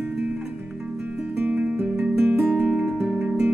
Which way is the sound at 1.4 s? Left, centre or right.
Right.